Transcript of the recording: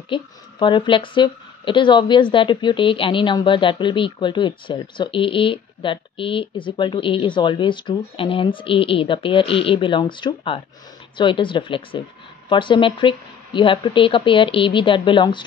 Okay, for reflexive, it is obvious that if you take any number, that will be equal to itself. So AA, that A is equal to A is always true, and hence AA, the pair AA belongs to R. So it is reflexive. For symmetric, you have to take a pair AB that belongs